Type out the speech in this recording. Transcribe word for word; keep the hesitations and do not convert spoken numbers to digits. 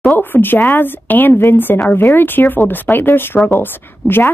Both Jazz and Vincent are very cheerful despite their struggles. Jazz